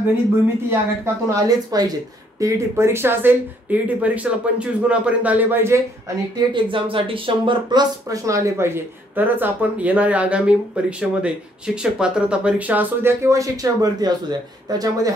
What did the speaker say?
गणित, भूमिती या घटकातून आलेच पाहिजेत. टीईटी परीक्षा असेल, टीईटी परीक्षेला 25 गुणापर्यंत आले पाहिजे आणि टेट एक्झामसाठी 100+ प्रश्न आले पाहिजे, तरच आपण येणाऱ्या आगामी परीक्षेमध्ये शिक्षक पात्रता परीक्षा असू द्या किंवा शिक्षक भरती असू द्या, त्याच्यामध्ये.